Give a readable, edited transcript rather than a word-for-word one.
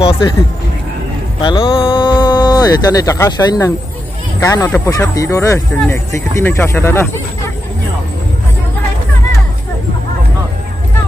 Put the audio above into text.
Bỏ xí. Phải lô, giờ cho nên chắc cá sấy nâng cá nó cho bớt tí đô đấy, cho nên chỉ cái tin cho sẽ đó.